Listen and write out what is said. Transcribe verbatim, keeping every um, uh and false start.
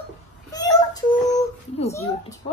You too. You beautiful.